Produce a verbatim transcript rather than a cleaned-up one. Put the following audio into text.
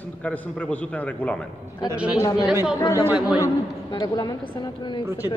Care sunt prevăzute în regulament. Care cinci zile sau mult mai mult? În regulamentul Senatului nu există.